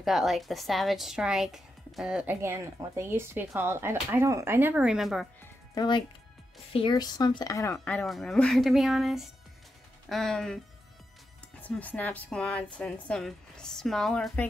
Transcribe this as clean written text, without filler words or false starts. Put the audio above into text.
Got like the Savage Strike, again, what they used to be called. I never remember. They're like Fierce something. I don't remember, to be honest. Some Snap Squads and some smaller figures.